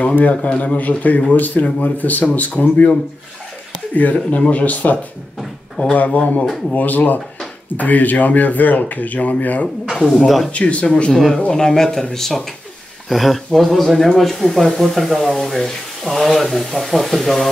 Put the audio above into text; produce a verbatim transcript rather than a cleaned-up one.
Džamija koja ne možete i voziti, nego morate samo s kombijom, jer ne može stati. Ova je vamo vozila dvije džamije, velike džamije, ko u Hađi, samo što je ona metar visoki. Aha. Vozila za Njemačku pa je potrgala ove aleme, pa potrgala.